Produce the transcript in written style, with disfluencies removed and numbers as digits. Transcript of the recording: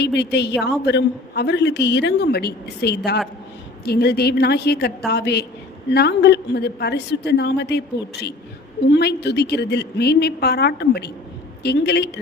பிடித்த யாவரும் அவர்களுக்கு இரங்கும்படி செய்தார். எங்கள் தேவனாகிய கர்த்தாவே, நாங்கள் உமது பரிசுத்த நாமத்தை போற்றி உம்மை துதிக்கிறதில் மேன்மை பாராட்டும்படி எங்களை.